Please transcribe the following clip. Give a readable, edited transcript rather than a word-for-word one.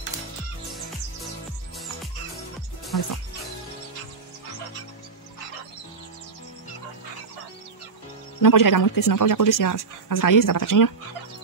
Olha só. Não pode regar muito, porque senão pode apodrecer as raízes da batatinha.